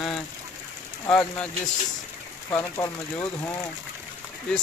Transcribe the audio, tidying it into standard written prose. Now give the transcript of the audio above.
आज मैं जिस फार्म पर मौजूद हूँ, इस।